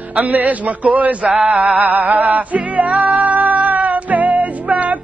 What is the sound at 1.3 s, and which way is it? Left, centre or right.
Music, right.